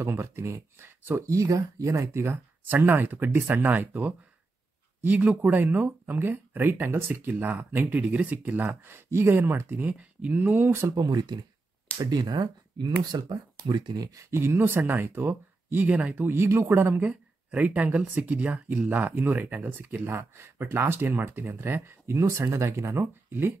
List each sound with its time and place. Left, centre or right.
0.0 s speech: right
1.2 s speech: right
2.7 s speech: right
11.0 s speech: right
12.0 s speech: right
14.1 s speech: right